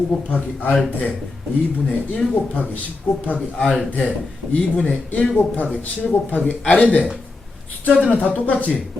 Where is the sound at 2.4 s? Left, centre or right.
Left.